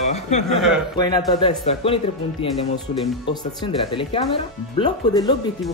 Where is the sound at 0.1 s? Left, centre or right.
Centre.